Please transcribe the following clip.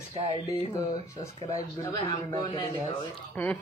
इसका आईडी को सब्सक्राइब बिल्कुल ना करें।